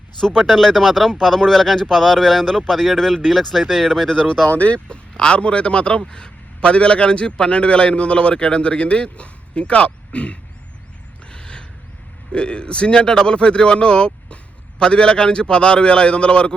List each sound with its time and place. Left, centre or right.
0.2 s speech: centre
4.5 s speech: left
4.9 s a man's voice: left
11.3 s a sound: left
12.3 s a man's voice: left